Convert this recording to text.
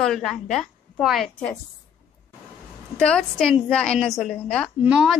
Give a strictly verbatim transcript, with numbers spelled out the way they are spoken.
சொல்கிறா இந்த poetess. Third ஸ்டென்ஸா என்ன சொல்லுதுன்னா,